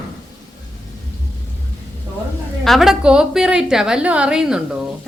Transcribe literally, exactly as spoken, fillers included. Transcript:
ചോറും കറിയും. അവിടെ കോപ്പിറൈറ്റാ, വല്ലതും അറിയുന്നുണ്ടോ?